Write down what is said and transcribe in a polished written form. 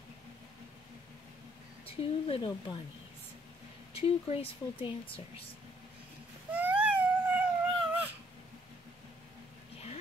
Two little bunnies. Two graceful dancers. Yeah.